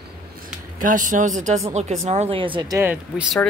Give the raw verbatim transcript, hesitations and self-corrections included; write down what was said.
Gosh knows it doesn't look as gnarly as it did. We started.